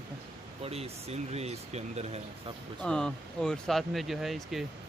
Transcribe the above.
बड़ी सीनरी इसके अंदर है, सब कुछ। और साथ में जो है इसके।